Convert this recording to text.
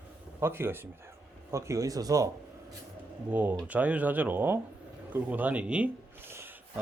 바퀴가 있습니다. 바퀴가 있어서 뭐 자유자재로 끌고 다니기.